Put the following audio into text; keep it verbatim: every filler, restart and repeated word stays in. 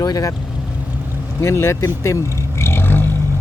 โดยแล้วครับ เงินเหลือเต็มเต็มๆ